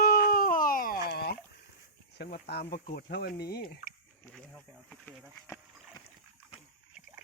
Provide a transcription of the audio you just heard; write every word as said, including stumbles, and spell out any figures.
ฉันมาตามปรากฏแล้ววันนี้ เดี๋ยวให้เขาไปเอาติ๊กเกอร์นะ